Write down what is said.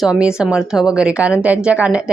स्वामी समर्थ वगैरे, कारण त्यांच्या.